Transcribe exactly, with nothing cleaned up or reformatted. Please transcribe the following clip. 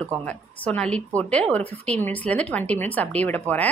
போட்டுக்கோங்க. ஸோ நான் லிட் போட்டு ஒரு ஃபிஃப்டீன் மினிட்ஸ்லேருந்து டுவெண்ட்டி மினிட்ஸ் அப்படியே விட போகிறேன்.